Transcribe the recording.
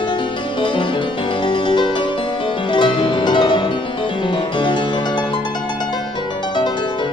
(no speech)